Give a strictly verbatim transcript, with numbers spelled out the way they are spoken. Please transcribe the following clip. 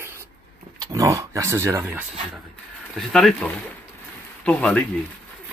No, já jsem zvědavý, já jsem zvědavý. Takže tady to, tohle lidi,